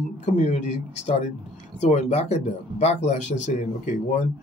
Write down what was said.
Community started throwing back at them, backlash and saying, okay, one,